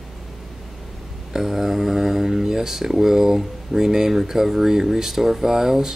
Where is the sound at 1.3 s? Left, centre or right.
Centre.